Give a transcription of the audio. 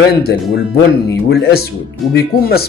Brindle والبني والأسود، وبيكون.